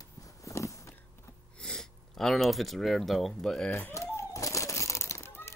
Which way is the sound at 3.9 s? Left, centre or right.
Left.